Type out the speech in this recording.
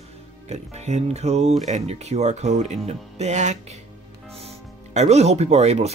Got your PIN code and your QR code in the back. I really hope people are able to